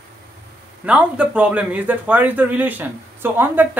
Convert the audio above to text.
Now the problem is that where is the relation? So on the